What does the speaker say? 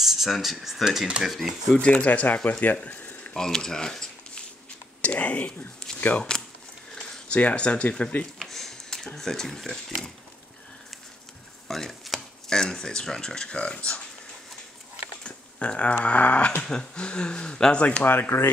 1350. Who didn't I attack with yet? All of them attacked. Dang. Go. So yeah, 1750. 1350. On your end phase, drawing trash cards. Ah, that's like pot of greed.